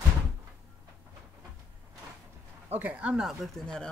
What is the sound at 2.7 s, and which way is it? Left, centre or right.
Speech, right.